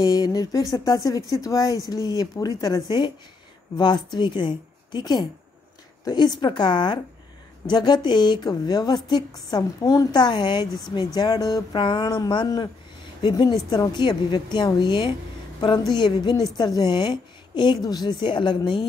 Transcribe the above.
निरपेक्ष सत्ता से विकसित हुआ है, इसलिए ये पूरी तरह से वास्तविक है। ठीक है, तो इस प्रकार जगत एक व्यवस्थित संपूर्णता है जिसमें जड़, प्राण, मन विभिन्न स्तरों की अभिव्यक्तियाँ हुई है, परंतु ये विभिन्न स्तर जो हैं एक दूसरे से अलग नहीं।